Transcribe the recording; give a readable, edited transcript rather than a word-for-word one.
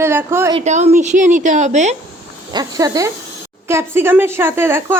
দেখো এটাও মিশিয়ে নিতে হবে একসাথে ক্যাপসিকামের সাথে। দেখো।